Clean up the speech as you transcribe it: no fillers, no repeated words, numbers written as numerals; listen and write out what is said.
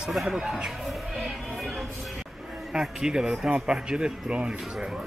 Só da Hello Kitty. Aqui, galera, tem uma parte de eletrônicos, velho.